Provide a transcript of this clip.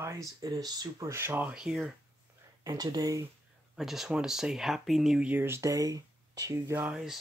Guys, it is Super Shaw here, and today I just want to say Happy New Year's Day to you guys.